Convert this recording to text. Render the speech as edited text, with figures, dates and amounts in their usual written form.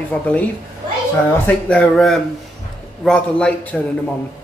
I believe. So I think they're rather late turning them on.